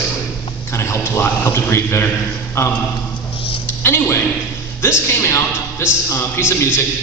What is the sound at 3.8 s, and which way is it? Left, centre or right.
A man's voice, left.